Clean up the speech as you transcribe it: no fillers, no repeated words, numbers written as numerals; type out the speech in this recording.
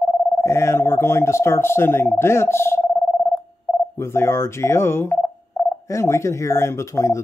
And we're going to start sending dits with the RGO, and we can hear in between the